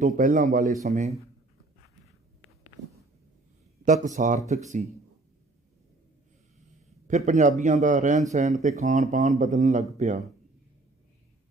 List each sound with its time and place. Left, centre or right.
0.0 s a man's voice: right
3.8 s a man's voice: right
7.1 s a man's voice: right